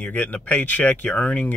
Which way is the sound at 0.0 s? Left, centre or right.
Left.